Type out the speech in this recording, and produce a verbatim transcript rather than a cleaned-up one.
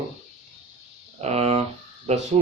Uh, the